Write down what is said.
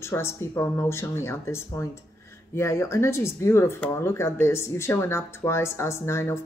Trust people emotionally at this point. Yeah, your energy is beautiful. Look at this. You're showing up twice as Nine of